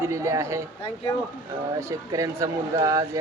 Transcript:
दिलेली आहे. Thank you. शेतकऱ्यांचा मुलगा आज.